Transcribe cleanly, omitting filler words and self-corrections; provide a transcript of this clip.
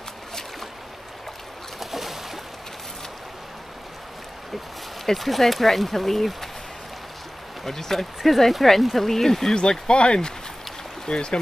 It's because I threatened to leave. What'd you say? It's because I threatened to leave. He was like, fine. Here, he's coming.